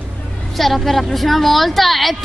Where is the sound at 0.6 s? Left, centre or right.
Centre.